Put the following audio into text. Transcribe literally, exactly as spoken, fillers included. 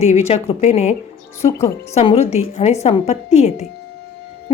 देवीच्या कृपेने सुख, समृद्धी आणि संपत्ती येते.